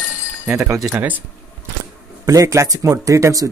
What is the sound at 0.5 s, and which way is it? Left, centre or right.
Speech, right.